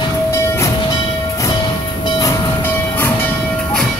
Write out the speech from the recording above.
(no speech)